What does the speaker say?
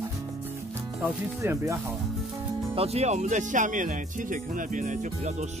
早期资源比较好啊。早期我们在下面呢，清水坑那边呢就比较多。